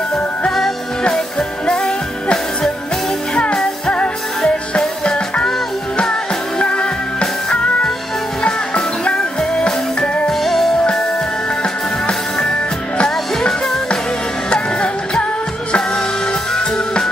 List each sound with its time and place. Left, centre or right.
1.0 s music: centre
3.5 s music: centre
3.9 s music: left
6.7 s music: left
10.2 s music: centre
11.6 s music: left
16.5 s music: centre